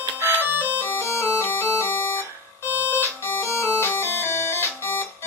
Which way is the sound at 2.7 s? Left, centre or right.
Left.